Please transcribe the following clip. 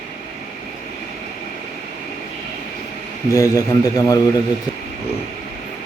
যে যেখান থেকে আমার ভিডিও দেখতে।